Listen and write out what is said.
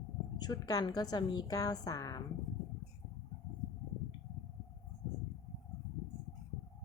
ชุดกันก็จะมี 93